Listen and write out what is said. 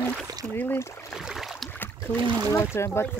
It's really clean water, but